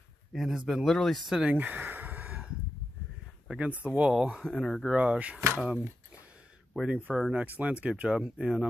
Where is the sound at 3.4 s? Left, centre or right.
Right.